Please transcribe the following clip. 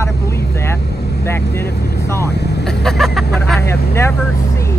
Have believed that back then if you saw him. But I have never seen.